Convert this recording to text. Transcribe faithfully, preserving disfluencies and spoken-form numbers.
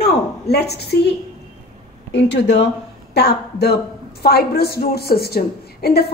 Now let's see into the tap the fibrous root system. In the